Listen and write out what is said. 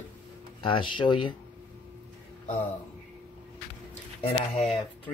I'll show you. And I have 3.